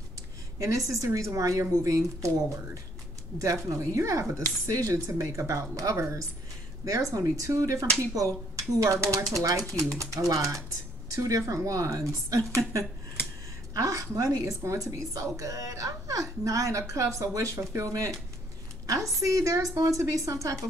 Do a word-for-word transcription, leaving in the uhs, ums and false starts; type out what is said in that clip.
And this is the reason why you're moving forward. Definitely. You have a decision to make about lovers. There's gonna be two different people who are going to like you a lot. Two different ones. Ah, money is going to be so good. Ah, Nine of Cups, a wish fulfillment. I see there's going to be some type of